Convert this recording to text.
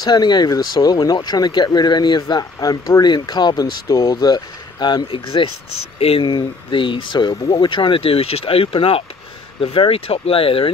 Turning over the soil, we're not trying to get rid of any of that brilliant carbon store that exists in the soil, but what we're trying to do is just open up the very top layer.